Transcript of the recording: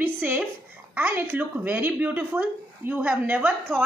Be safe and it look very beautiful. You have never thought.